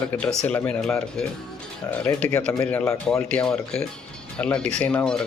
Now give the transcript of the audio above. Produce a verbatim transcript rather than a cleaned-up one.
இருக்குது. ட்ரெஸ் எல்லாமே நல்லாயிருக்கு. ரேட்டுக்கு ஏற்ற மாரி நல்லா குவாலிட்டியாகவும் இருக்குது, நல்லா டிசைனாகவும் இருக்குது.